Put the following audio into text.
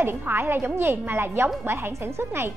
Điện thoại hay là giống gì mà là giống bởi hãng sản xuất này.